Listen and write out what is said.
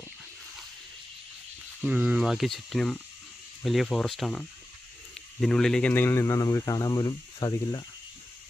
ബാക്കി ചുറ്റിനും വലിയ ഫോറസ്റ്റാണ്. ഇതിനുള്ളിലേക്ക് എന്തെങ്കിലും നിന്നാൽ നമുക്ക് കാണാൻ പോലും സാധിക്കില്ല.